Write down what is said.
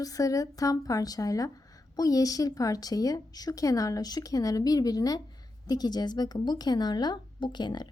Sarı tam parçayla bu yeşil parçayı şu kenarla şu kenarı birbirine dikeceğiz. Bakın bu kenarla bu kenarı.